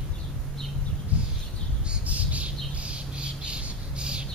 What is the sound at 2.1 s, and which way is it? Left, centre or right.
Bird, right.